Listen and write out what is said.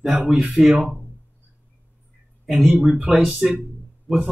that we feel, and he replaced it with